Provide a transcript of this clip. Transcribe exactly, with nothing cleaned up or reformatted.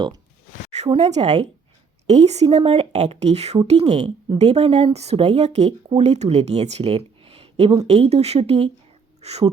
শোনা যায়, এই সিনেমার একটি শুটিংয়ে দেবানন্দ সুরাইয়াকে কোলে তুলে নিয়েছিলেন এবং এই দৃশ্যটি।